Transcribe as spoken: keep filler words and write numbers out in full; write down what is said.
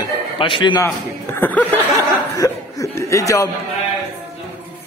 Пошли нахуй. Идем.